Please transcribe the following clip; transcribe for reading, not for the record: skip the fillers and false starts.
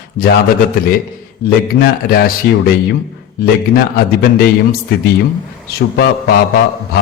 ജാതകത്തിലെ ലഗ്ന രാശിയുടെയും ലഗ്ന അധിപന്റെയും സ്ഥിതിയും ശുഭ പാപ.